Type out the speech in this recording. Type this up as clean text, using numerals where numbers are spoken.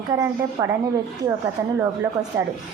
శంకర్ అంటే పడని వ్యక్తి ఒకతను లోపలికి వస్తాడు.